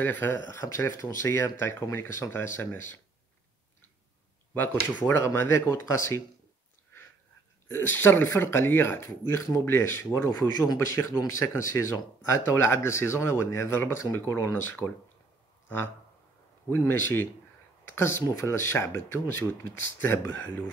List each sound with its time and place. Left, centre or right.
0.0 s speech: left
0.5 s a man's voice: left
4.6 s a man's voice: left
7.6 s a man's voice: left
16.6 s a man's voice: left